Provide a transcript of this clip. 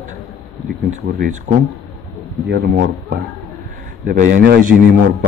اللي كنت وريتكم ديال المربع. دابا يعني غيجيني مربع.